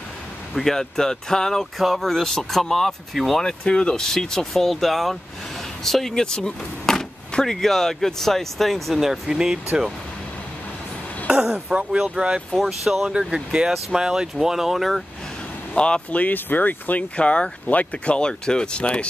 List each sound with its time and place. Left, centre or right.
0.6 s speech: centre
11.2 s speech: centre
12.5 s speech: centre
13.1 s speech: centre
15.7 s speech: centre